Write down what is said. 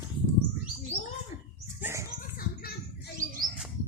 บูมก็สัมภาษณ์ไอ้